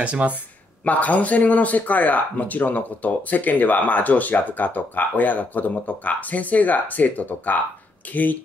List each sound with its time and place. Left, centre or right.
0.0 s speech: right
0.8 s speech: left